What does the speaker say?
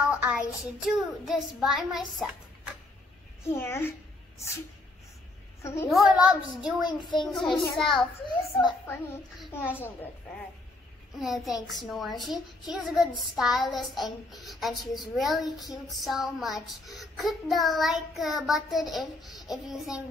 I should do this by myself. Here. Noor loves doing things herself. It's so funny. I should do it for her. Thanks, Noor. She's a good stylist and she's really cute so much. Click the like button if you think.